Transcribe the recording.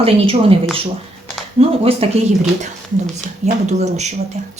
Але нічого не вийшло. Ну, ось такий гібрид, друзі, я буду вирощувати.